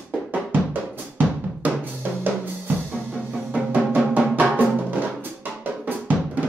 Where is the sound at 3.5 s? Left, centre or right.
Right.